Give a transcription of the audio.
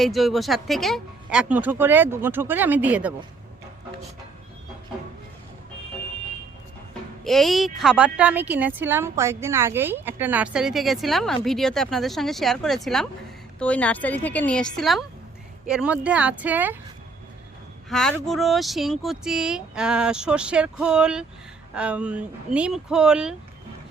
এই জৈব সার থেকে এক মুঠো করে দু মুঠো করে আমি দিয়ে দেব। এই খাবারটা আমি কিনেছিলাম কয়েকদিন আগেই, একটা নার্সারিতে গেছিলাম, ভিডিওতে আপনাদের সঙ্গে শেয়ার করেছিলাম, তো ওই নার্সারি থেকে নিয়ে এসেছিলাম। এর মধ্যে আছে হাড় গুঁড়ো, শিংকুচি, সর্ষের খোল, নিম খোল।